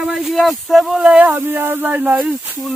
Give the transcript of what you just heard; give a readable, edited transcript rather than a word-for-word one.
গিয়াছে বলে আমি আর যাই না স্কুল।